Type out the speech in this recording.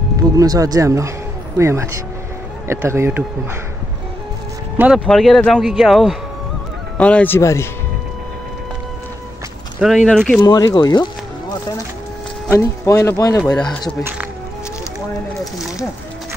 पुग्नु छ अझै हाम्रो उहाँ माथि यताको यो टुप्पोमा। म त फर्केर जाउँ कि क्या हो अलैँची बारी। तर यिनीहरू के मरेको हो यो? अनि पहेँलो पहेँलो भइरहेको सबै।